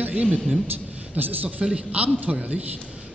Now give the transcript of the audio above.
mitnimmt. Das ist doch völlig abenteuerlich.